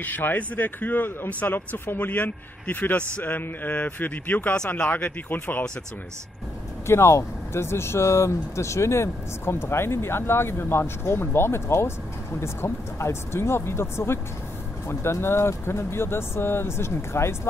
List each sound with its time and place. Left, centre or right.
0.0 s a man's voice: left
6.9 s speech: left